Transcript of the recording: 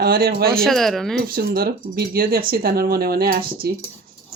আমার এক ভাই অসাধারণ, হ্যাঁ? খুব সুন্দর ভিডিও দেখছি, তানোর মনে মনে আসছি।